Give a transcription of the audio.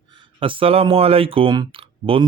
আসসালামু আলাইকুম।